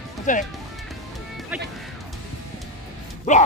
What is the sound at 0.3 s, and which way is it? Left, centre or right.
Speech, left.